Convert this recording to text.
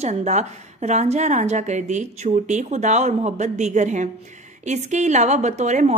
चंदा, रांझा रांझा कर दी, झूठी, खुदा और मोहब्बत दीगर हैं। इसके अलावा बतौर।